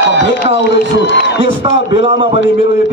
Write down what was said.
भेट्न आउँदैछु। यस्ता बेलामा पनि मेरो।